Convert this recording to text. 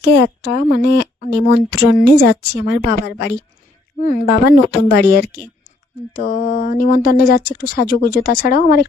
একটা মানে নিমন্ত্রণে যাচ্ছি আমার বাবার বাড়ি। বাবার নতুন বাড়ি আর কি। তো নিমন্ত্রণে যাচ্ছি, একটু সাজুগুজু, তাছাড়াও আমার।